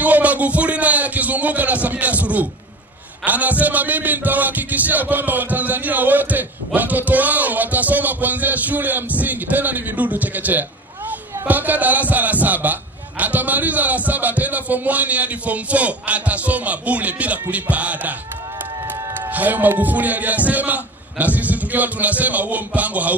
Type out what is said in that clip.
Huo Magufuli naye akizunguka na Samia Suluhu anasema mimi nitawahakikishia kwamba Watanzania wote watoto wao watasoma kuanzia shule ya msingi, tena ni vidudu chekechea, mpaka darasa la saba. Atamaliza la saba, ataenda form 1 hadi form 4, atasoma bure bila kulipa ada. Hayo Magufuli aliyasema, na sisi tukiwa tunasema huo mpango.